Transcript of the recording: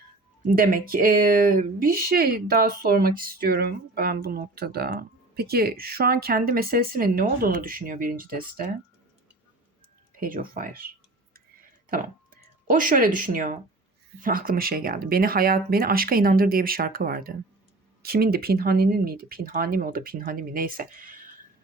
Demek. Bir şey daha sormak istiyorum ben bu noktada. Peki şu an kendi meselesinin ne olduğunu düşünüyor birinci deste? Page of Fire. Tamam. O şöyle düşünüyor. Aklıma şey geldi. Beni hayat, beni aşka inandır diye bir şarkı vardı. Kimindi? Pinhani'nin miydi? Pinhani mi o da Pinhani mi? Neyse.